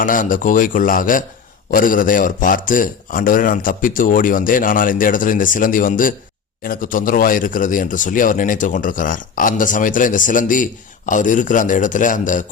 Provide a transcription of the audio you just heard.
அந்த குகைக்குள்ளாக வருகிறதை அவர் பார்த்து, ஆண்டவரே, நான் தப்பித்து ஓடி வந்தேன், ஆனால் இந்த இடத்துல இந்த சிலந்தி வந்து எனக்கு தொந்தரவாக இருக்கிறது என்று சொல்லி அவர் நினைத்து கொண்டிருக்கிறார். அந்த சமயத்தில் இந்த சிலந்தி அவர் இருக்கிற அந்த இடத்துல அந்த